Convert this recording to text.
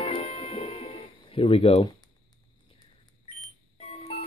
Here we go.